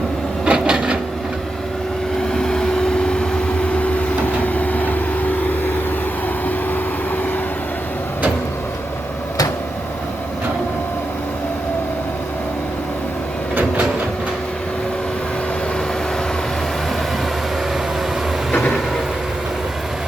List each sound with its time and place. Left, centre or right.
0.4 s wood: centre
2.3 s vehicle: centre; by 5.7 s left